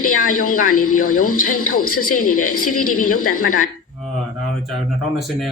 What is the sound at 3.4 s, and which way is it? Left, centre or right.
Speech, left.